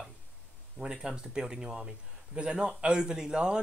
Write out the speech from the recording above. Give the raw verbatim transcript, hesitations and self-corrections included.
when it comes to building your army, because they're not overly large.